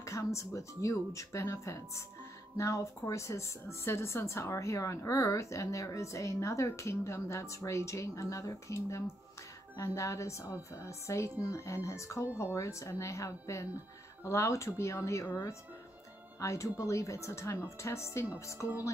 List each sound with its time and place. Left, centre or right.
0.0 s a woman's voice: left
16.3 s a woman's voice: left